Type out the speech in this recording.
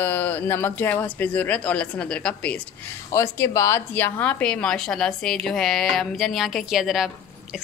नमक जो है वो हस्ब ज़रूरत और लहसुन अदरक का पेस्ट। और उसके बाद यहाँ पे माशाल्लाह से जो है अम्मी जान यहाँ क्या किया ज़रा।